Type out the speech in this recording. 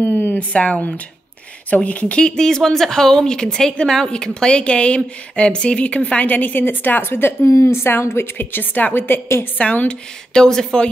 N sound. So you can keep these ones at home, you can take them out, you can play a game, see if you can find anything that starts with the N sound, which pictures start with the I sound. Those are for